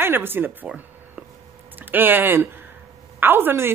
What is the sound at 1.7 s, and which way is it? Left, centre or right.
A woman's voice, right.